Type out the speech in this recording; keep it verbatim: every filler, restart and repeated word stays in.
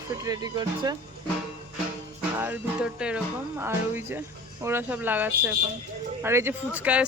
Ready করছে। আর ভিতরটা এরকম, আর ওই যে ওরা সব লাগাচ্ছে এখন। আর এই যে ফুচকা।